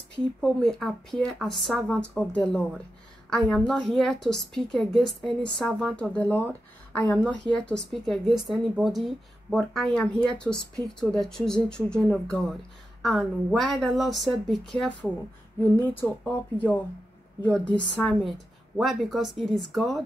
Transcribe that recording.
People may appear as servants of the Lord. I am not here to speak against any servant of the Lord. I am not here to speak against anybody, but I am here to speak to the chosen children of God. And why the Lord said be careful, you need to up your discernment. Why? Because it is God.